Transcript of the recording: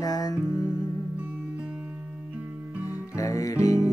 นั้น ได้เรี